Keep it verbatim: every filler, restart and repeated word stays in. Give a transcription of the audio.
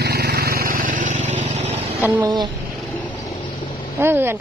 กันมือ เออเฮือน.